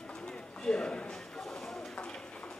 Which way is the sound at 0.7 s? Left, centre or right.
Centre.